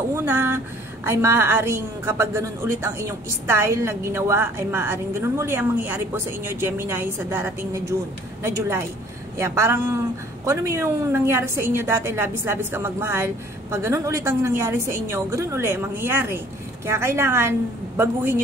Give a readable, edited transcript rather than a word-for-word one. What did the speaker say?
Una, ay maaaring kapag ganun ulit ang inyong style na ginawa, ay maaaring ganun muli ang mangyayari po sa inyo, Gemini, sa darating na June, na July. Ayan, parang kung ano yung nangyari sa inyo dati, labis-labis ka magmahal, pag ganun ulit ang nangyari sa inyo, ganun ulit ang mangyayari. Kaya kailangan baguhin nyo.